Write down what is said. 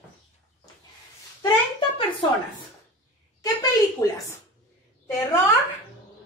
30 personas. ¿Qué películas? Terror.